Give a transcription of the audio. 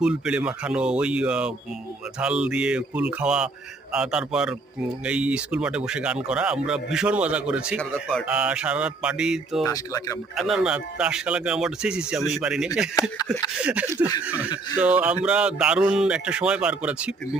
কুল পেড়ে মাখানো, ওই ঝাল দিয়ে কুল খাওয়া, তারপর এই স্কুল মাঠে বসে গান করা, আমরা ভীষণ মজা করেছি। সারা রাত পার্টি তো তাস খেলা, ক্যারাম বোর্ড। না না, তাস খেলা ক্যারাম বোর্ড, ছি ছি ছি, আমি পারিনি। তো আমরা দারুণ একটা সময় পার করেছি।